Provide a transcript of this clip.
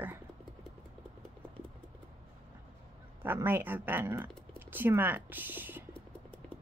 That might have been too much.